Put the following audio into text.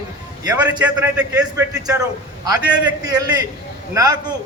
ఎవరి చేతనైతే కేసు పెట్టించారో అదే వ్యక్తి వెళ్ళి నాకు.